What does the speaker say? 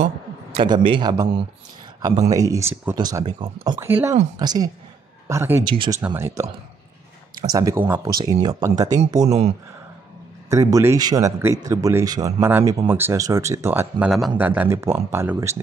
Kagabi habang naiisip ko to, sabi ko, okay lang kasi para kay Jesus naman ito. Sabi ko nga po sa inyo, pagdating po nung tribulation at great tribulation, marami po magse-search ito at malamang dadami po ang followers nito.